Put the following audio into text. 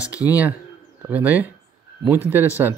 Casquinha, tá vendo aí? Muito interessante.